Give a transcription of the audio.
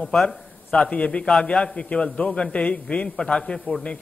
पर। साथ ही यह भी कहा गया कि केवल 2 घंटे ही ग्रीन पटाखे फोड़ने की।